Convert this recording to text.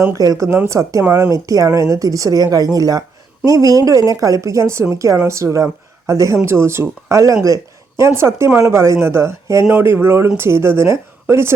കേൾക്കുന്നതും സത്യമാണോ മിഥ്യയാണോ എന്ന് തിരിച്ചറിയാൻ കഴിഞ്ഞില്ല. നീ വീണ്ടും എന്നെ കളിപ്പിക്കാൻ ശ്രമിക്കുകയാണോ ശ്രീറാം? അദ്ദേഹം ചോദിച്ചു. അല്ലെങ്കിൽ ഞാൻ സത്യമാണ് പറയുന്നത്. എന്നോട് ഇവളോടും ചെയ്തതിന് ഒരു